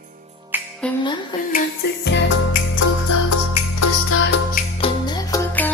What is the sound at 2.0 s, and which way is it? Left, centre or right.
Music, left.